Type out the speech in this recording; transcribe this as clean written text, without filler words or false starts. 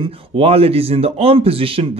While it is in the on position,